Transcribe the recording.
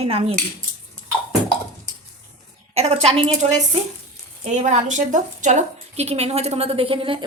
নামিয়ে দিই। এ দেখো চাটনি নিয়ে চলে এসেছি। এই এবার আলু সেদ্ধ। চলো কি কি মেনু হয়েছে তোমরা তো দেখে নিলে।